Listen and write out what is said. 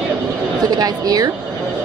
To the guy's ear.